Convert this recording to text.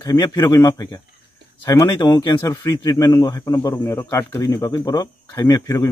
Khaimya phirogwi ma phaikha. Saimanwi tongo cancer free treatment wngo, haiphano borokni oro card kwrwini bagwi borok khaimya phirogwi.